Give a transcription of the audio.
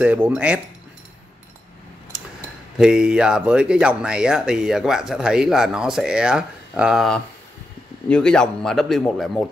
C4S. Thì với cái dòng này á, thì các bạn sẽ thấy là nó sẽ như cái dòng mà W101.